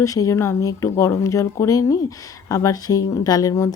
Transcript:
সেই জন্য আমি একটু গরম জল করে নিয়ে আবার সেই ডালের মধ্যে।